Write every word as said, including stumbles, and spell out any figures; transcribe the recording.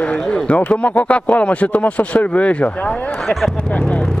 Não toma Coca-Cola, mas você toma sua cerveja.